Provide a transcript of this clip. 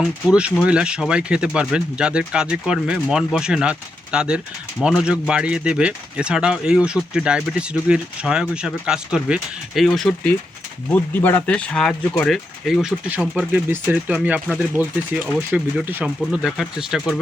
পুরুষ মহিলা সবাই খেতে পারবেন। যাদের কাজে কর্মে মন বসে না তাদের মনোযোগ বাড়িয়ে দেবে। এছাড়াও এই ওষুধটি ডায়াবেটিস রোগীর সহায়ক হিসাবে কাজ করবে। এই ওষুধটি বুদ্ধি বাড়াতে সাহায্য করে। এই ওষুধটি সম্পর্কে বিস্তারিত আমি আপনাদের বলতেছি, অবশ্যই ভিডিওটি সম্পূর্ণ দেখার চেষ্টা করবেন।